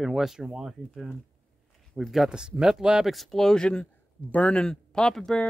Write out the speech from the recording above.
In Western Washington. We've got this meth lab explosion burning Papa Bear.